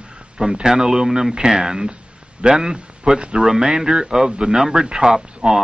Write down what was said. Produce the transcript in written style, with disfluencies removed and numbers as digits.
from 10 aluminum cans, then puts the remainder of the numbered tops on.